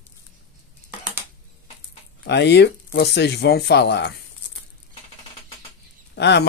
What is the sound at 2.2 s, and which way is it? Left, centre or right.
Speech, left.